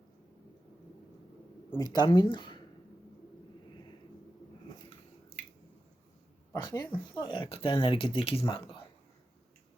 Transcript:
Witamin. Pachnie? No jak te energetyki z mango.